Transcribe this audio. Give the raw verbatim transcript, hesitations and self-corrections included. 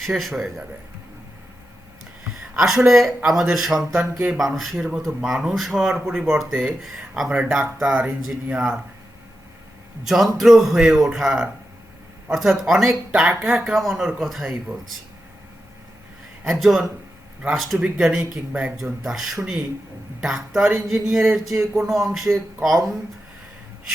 শেষ হয়ে যাবে। আসলে আমাদের সন্তানকে মানুষের মতো মানুষ হওয়ার পরিবর্তে আমরা ডাক্তার, ইঞ্জিনিয়ার, যন্ত্র হয়ে ওঠার, অর্থাৎ অনেক টাকা কামানোর কথাই বলছি। একজন রাষ্ট্রবিজ্ঞানী কিংবা একজন দার্শনিক ডাক্তার, ইঞ্জিনিয়ারের চেয়ে কোনো অংশে কম।